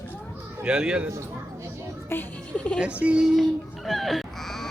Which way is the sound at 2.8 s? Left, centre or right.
Centre.